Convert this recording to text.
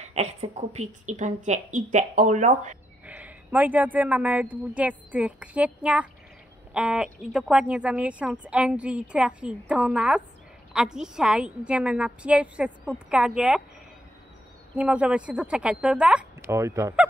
Chcę kupić i będzie ideolo. Moi drodzy, mamy 20 kwietnia i dokładnie za miesiąc Angie trafi do nas. A dzisiaj idziemy na pierwsze spotkanie. Nie możemy się doczekać, prawda? Oj tak.